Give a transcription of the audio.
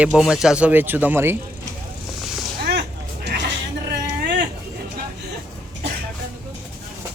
బొమ్మ 400 వేసి చూద్దాం మరి.